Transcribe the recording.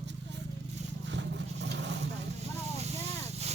มันเอาออกยาก